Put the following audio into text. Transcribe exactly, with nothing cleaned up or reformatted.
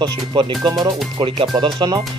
ଶିଳ୍ପ ନିଗମର ଉତ୍କଳିକା ପ୍ରଦର୍ଶନ।